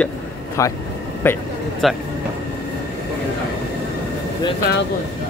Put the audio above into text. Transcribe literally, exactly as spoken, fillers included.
台北站。